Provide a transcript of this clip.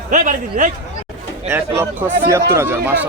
1,76,000।